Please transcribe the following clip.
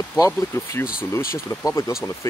The public refuses solutions, but the public does want to